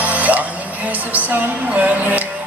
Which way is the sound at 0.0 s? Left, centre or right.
Right.